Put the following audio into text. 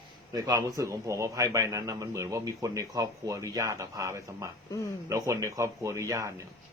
ในความรู้สึกของผมว่าไพ่ใบนั้นนะมันเหมือนว่ามีคนในครอบครัวหรือญาติอะพาไปสมัคร อืม แล้วคนในครอบครัวหรือญาติเนี่ย